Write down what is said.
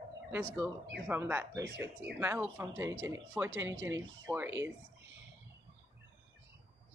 Let's go from that perspective. My hope from 2024 is